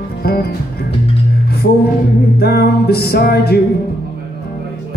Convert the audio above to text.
Fall down beside you.